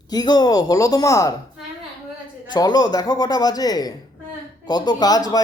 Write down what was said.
কি গো, হলো তোমার? হ্যাঁ হ্যাঁ, হয়ে গেছে। চলো, দেখো কটা বাজে। হ্যাঁ। কত কাজ।